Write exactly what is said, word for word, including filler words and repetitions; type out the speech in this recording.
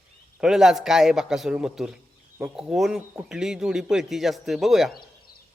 कळलं आज काय आहे बकासूर मथुर. मग कोण कुठली जोडी पळती जास्त बघूया.